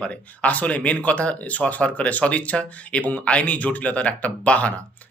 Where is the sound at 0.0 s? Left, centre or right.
Left.